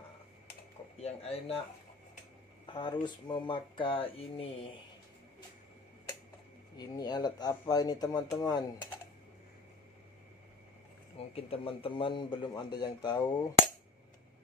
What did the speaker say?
Kopi yang enak harus memakai ini. Ini alat apa ini teman-teman? Mungkin teman-teman belum ada yang tahu.